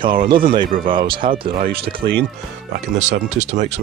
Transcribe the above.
Car another neighbour of ours had that I used to clean back in the 70s to make some